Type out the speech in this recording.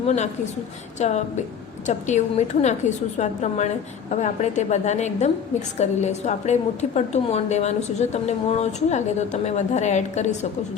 નાખીશું, ચપટી એવું મીઠું નાખીશું સ્વાદ પ્રમાણે. હવે આપણે તે બધાને એકદમ મિક્સ કરી લઈશું. આપણે મુઠ્ઠી પડતું મોણ દેવાનું છે. જો તમને મોણ ઓછું લાગે તો તમે વધારે એડ કરી શકો છો.